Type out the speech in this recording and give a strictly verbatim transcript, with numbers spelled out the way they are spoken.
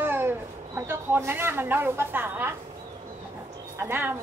อ มันก็คนนั้นน่ะมันเล่ารู้ภาษา เอาหน้า